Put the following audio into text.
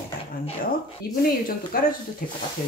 완겨 2분의 1 정도 깔아줘도 될 것 같아요.